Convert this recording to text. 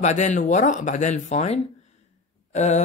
بعدين الورق، بعدين ال fine.